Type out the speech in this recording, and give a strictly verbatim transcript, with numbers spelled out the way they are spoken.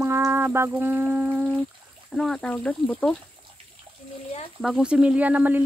Mga bagong, ano nga tawag doon? Buto? Similya? Bagong similya na maliliit.